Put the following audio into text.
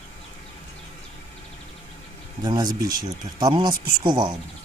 Де в нас більший опір. Там у нас пускова.